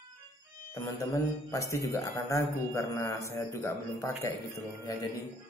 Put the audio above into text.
Teman-teman pasti juga akan ragu karena saya juga belum pakai gitu loh ya. Jadi